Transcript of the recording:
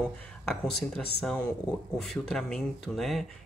A concentração, o filtramento, né?